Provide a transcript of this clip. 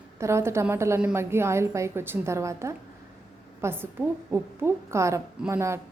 తర్వాత టమాటాలన్నీ మగ్గి ఆయిల్ పైకి వచ్చిన తర్వాత పసుపు, ఉప్పు, కారం మన.